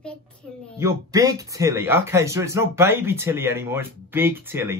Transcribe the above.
Big Tilly. You're Big Tilly. Okay, so it's not Baby Tilly anymore, it's Big Tilly.